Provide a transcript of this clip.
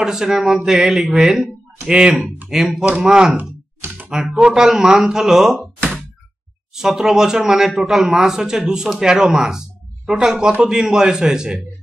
কোটেশনের মধ্যে লিখবেন M, M for month, মানে টোটাল মান্থ হলো 17 বছর, মানে টোটাল মাস হচ্ছে 213 মাস। টোটাল কত দিন বয়স হয়েছে?